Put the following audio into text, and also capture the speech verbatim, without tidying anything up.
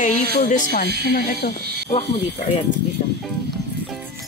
Okay, you pull this one. Come on, ito. Hawak mo dito. Ayan, dito.